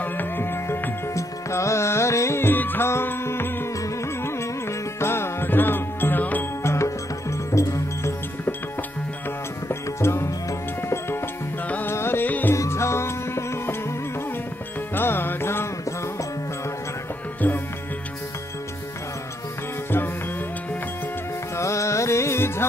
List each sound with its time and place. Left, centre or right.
0.0 s music: left
1.1 s music: left
5.0 s music: left
6.6 s music: left
9.7 s music: left
11.9 s music: left
12.5 s music: left
15.0 s music: left
21.5 s music: left